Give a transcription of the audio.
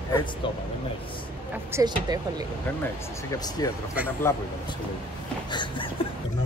Έτσι το είπα, δεν έχεις. Αφού ξέρεις ότι έχω λίγο. Δεν έχεις, είσαι για ψυχίατρο, αυτό είναι απλά που είπα ψυχολογία.